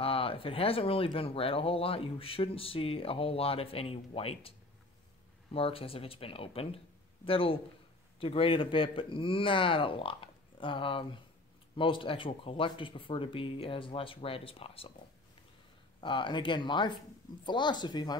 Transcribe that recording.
If it hasn't really been read a whole lot, you shouldn't see a whole lot, if any, white marks as if it's been opened. That'll degrade it a bit, but not a lot. Most actual collectors prefer to be as less red as possible. And again, my philosophy, my